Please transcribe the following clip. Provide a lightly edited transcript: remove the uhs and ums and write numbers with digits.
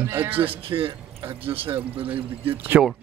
I just can't. I just haven't been able to get to it.